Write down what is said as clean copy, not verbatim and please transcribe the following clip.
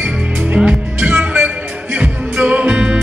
To let you know.